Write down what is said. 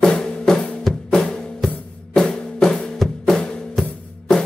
(no speech)